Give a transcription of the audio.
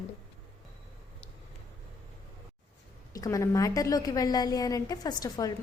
ఇక మనం మ్యాటర్లోకి వెళ్ళాలి అని అంటే first of all